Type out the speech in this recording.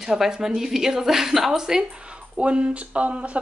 Da weiß man nie, wie ihre Sachen aussehen. Und was habe